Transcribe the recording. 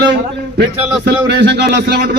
పెన్షన్లు వస్తలేవు, రేషన్ కార్డులు వస్తలేవు.